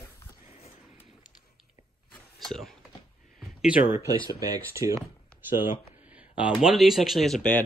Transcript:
So these are replacement bags too. So one of these actually has a bad